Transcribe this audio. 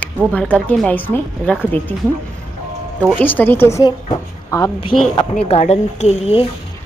वो भर करके मैं इसमें रख देती हूँ। तो इस तरीके से आप भी अपने गार्डन के लिए।